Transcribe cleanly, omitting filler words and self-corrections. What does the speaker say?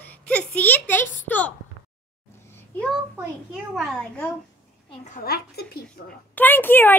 To see if they stop. You'll wait here while I go and collect the people. Thank you. I